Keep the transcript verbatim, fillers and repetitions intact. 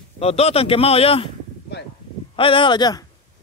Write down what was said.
Los dos están quemados ya. Ahí, déjala ya.